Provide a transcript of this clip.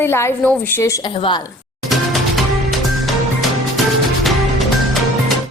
લાઈવનો વિશેષ અહેવાલ.